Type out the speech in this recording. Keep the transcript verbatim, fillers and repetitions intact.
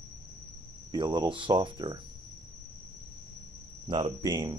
Be a little softer, not a beam.